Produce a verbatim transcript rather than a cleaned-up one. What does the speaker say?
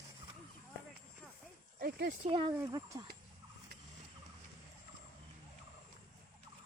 এটা শিয়ালের বাচ্চা।